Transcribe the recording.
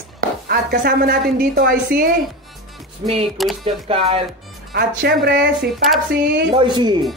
At kasama natin dito ay si It's me, Christian Kyle. At syempre, si Papsi Noisy.